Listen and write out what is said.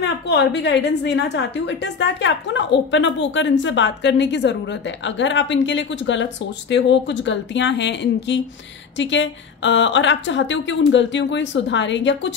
मैं आपको और भी गाइडेंस देना चाहती हूँ, it is that कि आपको ना ओपन अप होकर इनसे बात करने की ज़रूरत है। अगर आप इनके लिए कुछ गलत सोचते हो, कुछ गलतियां हैं इनकी, ठीक है, और आप चाहते हो कि उन गलतियों को ये सुधारें या कुछ।